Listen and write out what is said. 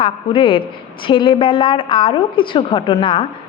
ঠাকুরের ছেলেবেলার আরও কিছু ঘটনা।